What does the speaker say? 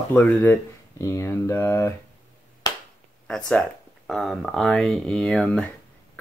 Uploaded it, and that's that. I am